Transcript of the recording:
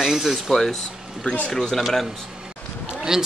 Ainsley's place. Bring Skittles and M&M's. And